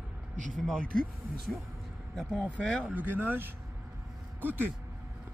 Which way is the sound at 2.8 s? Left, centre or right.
Right.